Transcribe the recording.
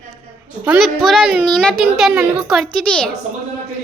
Mummy, ಪೂರ ನೀನ ತಿಂತೆ, ನನಗೂ ಕೊಡ್ತಿದ್ದಿ.